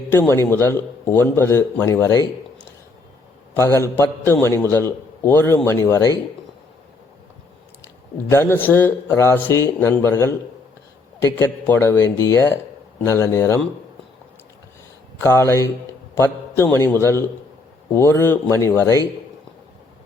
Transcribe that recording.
8 மணி முதல் 9 மணி வரை, பகல் 10 மணி முதல் 1 மணி வரை. தனுசு ராசி நண்பர்கள் டிக்கெட் போட வேண்டிய நல்ல நேரம் காலை 10 மணி முதல் 1 மணி வரை.